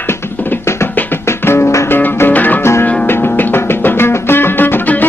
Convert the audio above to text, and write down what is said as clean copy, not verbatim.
(no speech)